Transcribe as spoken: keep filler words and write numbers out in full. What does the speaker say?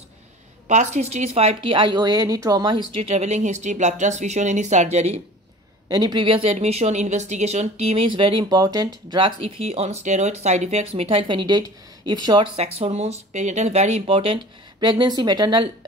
Past history is five T I O A, any trauma history, traveling history, blood transfusion, any surgery, any previous admission, investigation. Team is very important. Drugs if he on steroid, side effects, methylphenidate if short, sex hormones, perinatal very important. Pregnancy, maternal.